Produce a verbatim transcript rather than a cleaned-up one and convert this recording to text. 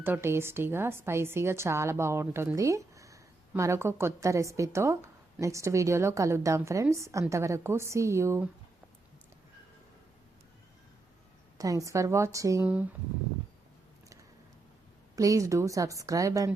ఎంతో టేస్టీగా, స్పైసీగా చాలా బాగుంటుంది. మరొక కొత్త రెసిపీతో నెక్స్ట్ వీడియోలో కలుద్దాం ఫ్రెండ్స్. అంతవరకు see you. Thanks for watching. Please do subscribe and.